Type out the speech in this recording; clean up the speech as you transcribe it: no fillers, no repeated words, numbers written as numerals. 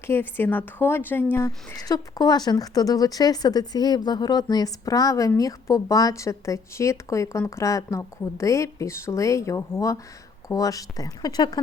Всі надходження, щоб кожен, хто долучився до цієї благородної справи, міг побачити чітко і конкретно, куди пішли його кошти. Хоча